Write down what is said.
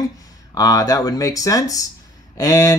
That would make sense. And